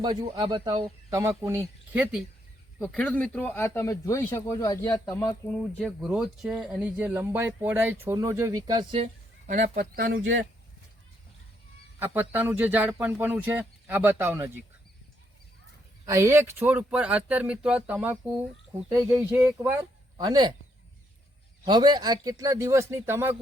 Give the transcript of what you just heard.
બાજુ આ બતાવો તમાકુની ખેતી. તો ખેડૂત મિત્રો, આ તમે જોઈ શકો છો, આજે આ તમાકુનું જે ગ્રોથ છે, એની જે લંબાઈ, પહોળાઈ, છોડનો જે વિકાસ છે અને આ પત્તાનું જે ઝાડપણપણું છે, આ બતાવો નજીક. આ એક છોડ ઉપર અત્યારે મિત્રો આ તમાકુ ખૂટાઈ ગઈ છે એકવાર અને હવે આ કેટલા દિવસની તમાકુ.